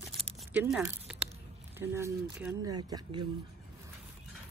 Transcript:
Chín nè, cho nên kêu anh ra chặt giùm.